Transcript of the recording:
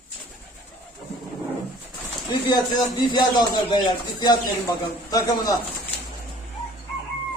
Bir fiyat alacak beyler. Bir fiyat verin bakalım takımına.